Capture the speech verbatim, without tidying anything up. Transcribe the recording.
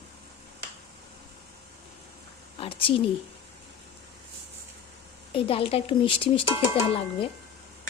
আর চিনি। এই ডালটা একটু মিষ্টি মিষ্টি খেতে লাগবে।